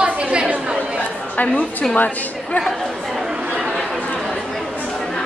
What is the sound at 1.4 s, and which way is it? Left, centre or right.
Speech, left.